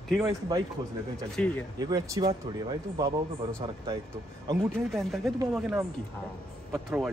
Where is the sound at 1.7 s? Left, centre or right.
Centre.